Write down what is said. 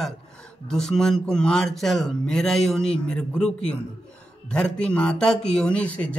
दुश्मन को मार चल, मेरा योनि मेरे गुरु की योनि, धरती माता की योनि से।